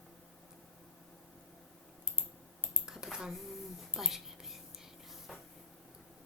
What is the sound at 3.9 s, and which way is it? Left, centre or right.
Whispering, centre.